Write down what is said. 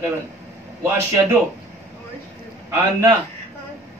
Wa asyhadu anna.